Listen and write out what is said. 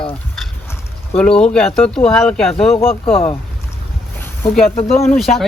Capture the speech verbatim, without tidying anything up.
પેલું હું કહેતો તું હાલ કહેતો કોક, હું કહેતો તો એનું શાક.